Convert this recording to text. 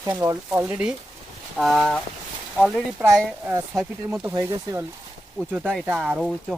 Already প্রায় 6 ফিটের মতো হয়ে গেছে উচ্চতা, এটা আরও উঁচু।